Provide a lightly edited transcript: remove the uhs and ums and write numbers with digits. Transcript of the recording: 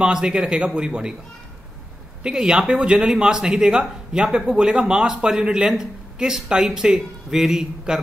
मास देके रखेगा पूरी बॉडी का, ठीक है। यहाँ पे वो जनरली मास नहीं देगा, यहाँ पे आपको बोलेगा मास per unit length किस टाइप से वेरी कर।